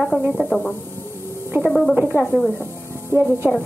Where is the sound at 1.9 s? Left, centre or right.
Right.